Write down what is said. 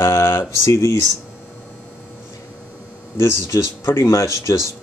See these? This is just pretty much just